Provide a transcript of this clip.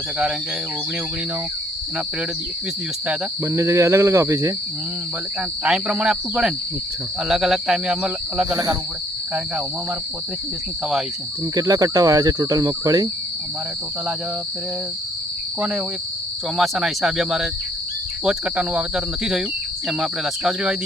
છે, કારણ કે 19 19નો એના પીરિયડ 21 દિવસ થયા હતા. બંને જગ્યાએ અલગ અલગ આપી છે? ભલે, કારણ ટાઈમ પ્રમાણે આપવું પડે ને. અલગ અલગ ટાઈમે આમાં અલગ અલગ આપવું પડે, કારણ કે આમાં અમારે 35 દિવસની થવા આવી છે. તમે કેટલા કટ્ટા વાયા છે ટોટલ મગફળી? અમારે ટોટલ આજે ફેરે કોને એક ચોમાસાના હિસાબે અમારે 5 કટ્ટાનું વાવેતર નથી થયું, એમાં આપણે લસકાવજરી વાવી.